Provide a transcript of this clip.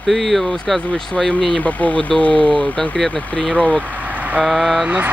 Ты высказываешь свое мнение по поводу конкретных тренировок. Насколько